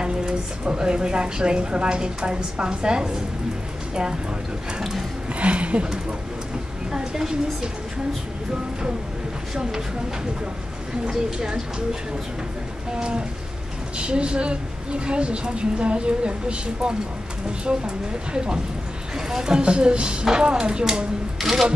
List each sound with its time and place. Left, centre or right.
0.0 s a woman's voice: right
5.3 s a sound: right
6.9 s a woman's voice: centre
9.6 s a woman's voice: centre
11.1 s a woman's voice: centre
21.4 s a woman's voice: centre